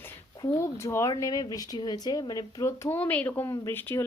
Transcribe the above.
খুব ঝড় নেমে বৃষ্টি হয়েছে, মানে প্রথম এইরকম বৃষ্টি হলো।